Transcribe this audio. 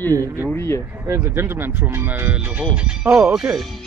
ضروری ہے۔ There's a gentleman from Lahore. Oh, okay.